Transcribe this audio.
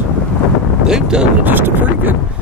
They've done just a pretty good.